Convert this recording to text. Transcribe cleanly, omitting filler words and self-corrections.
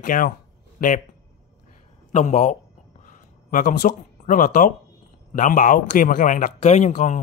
Cao, đẹp, đồng bộ và công suất rất là tốt, đảm bảo khi mà các bạn đặt kế những con.